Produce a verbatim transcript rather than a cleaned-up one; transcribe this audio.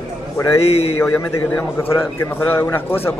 Por ahí obviamente que tenemos que mejorar, que mejorar algunas cosas.